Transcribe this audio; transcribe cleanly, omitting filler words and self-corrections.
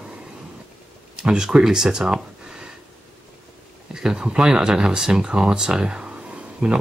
I'll just quickly set up. It's going to complain that I don't have a SIM card, so we're not